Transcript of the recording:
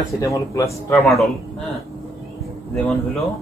Paracetamol plus tramadol, হ্যাঁ, যেমন হলো।